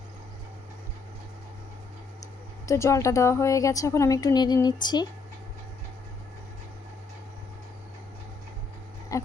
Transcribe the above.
তো জলটা দেওয়া হয়ে গেছে, এখন আমি একটু নেড়ে নিচ্ছি।